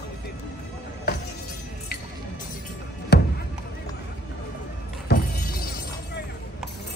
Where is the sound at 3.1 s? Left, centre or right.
Left.